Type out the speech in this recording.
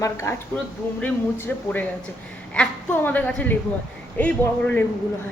আমার গাছ পুরো দুমড়ে মুচড়ে পড়ে গেছে, এত আমাদের কাছে লেবু হয়, এই বড় বড় লেবুগুলো হয়।